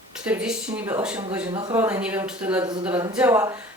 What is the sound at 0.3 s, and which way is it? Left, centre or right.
Speech, centre.